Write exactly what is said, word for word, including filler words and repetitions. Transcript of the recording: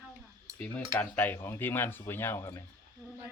ฝีมือการไต่ของทีมงานซูเปอร์เน่าครับเนี่ย